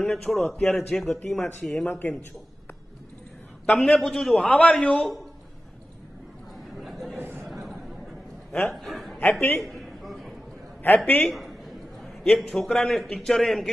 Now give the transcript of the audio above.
છોડો, અત્યારે જે ગતિમાં છીએ એમાં કેમ છો? તમને પૂછું છું, how are you? Happy? Happy? એક છોકરાને ટીચરે એમ.